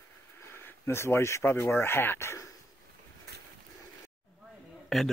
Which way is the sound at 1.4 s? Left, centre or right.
Left.